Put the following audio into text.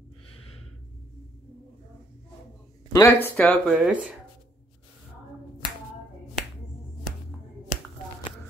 Next up is.